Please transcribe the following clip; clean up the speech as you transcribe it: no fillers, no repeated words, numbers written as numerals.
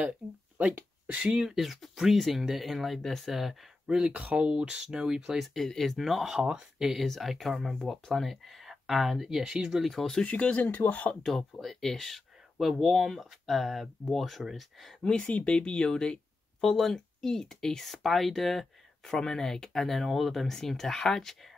Like, she is freezing. They're in like this really cold, snowy place. It is not Hoth. It is, I can't remember what planet. And yeah, she's really cold. So she goes into a hot tub-ish where warm water is. And we see Baby Yoda full on eat a spider from an egg, and then all of them seem to hatch.